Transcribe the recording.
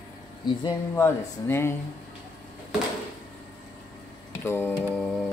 以前はですね、